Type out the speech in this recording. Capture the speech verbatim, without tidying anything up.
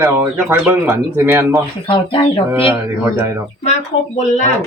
แล้วจะค่อยเบิ่งมันสิแม่นบ่ สิเข้าใจดอกติ เออสิเข้าใจดอก มาครบบนล่าง